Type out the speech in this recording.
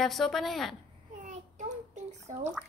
Have soap on your hand? I don't think so.